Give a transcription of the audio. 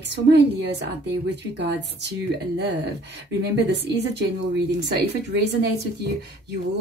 For my Leos out there with regards to love, remember this is a general reading, so if it resonates with you, you will